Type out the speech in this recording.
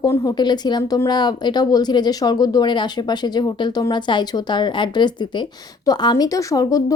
কোন হোটেলে ছিলাম। তোমরা এটাও বলছিলে যে স্বর্গদ্বারের আশেপাশে যে হোটেল তোমরা চাইছো তার অ্যাড্রেস দিতে। তো আমি তো স্বর্গদ্বার।